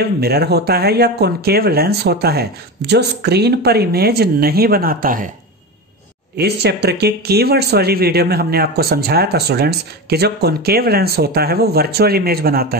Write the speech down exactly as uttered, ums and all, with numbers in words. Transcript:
Mirror होता है या कॉन्केव लेंस होता है जो स्क्रीन पर इमेज नहीं बनाता है। इस चैप्टर के कीवर्ड्स वाली वीडियो में हमने आपको समझाया था स्टूडेंट्स कि जो कॉन्केव लेंस होता है वो वर्चुअल इमेज बनाता है।